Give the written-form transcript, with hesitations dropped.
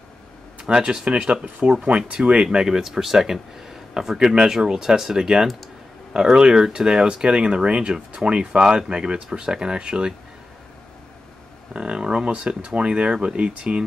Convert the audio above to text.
And that just finished up at 4.28 megabits per second. Now for good measure, we'll test it again. Earlier today I was getting in the range of 25 megabits per second actually. And we're almost hitting 20 there, but 18.